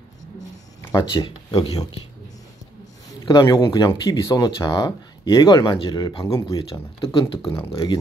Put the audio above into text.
맞지? 여기. 그 다음 요건 그냥 PB 써놓자. 얘가 얼마인지를 방금 구했잖아. 뜨끈뜨끈한 거. 여기.